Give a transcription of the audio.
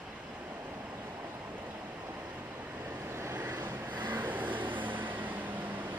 (no speech)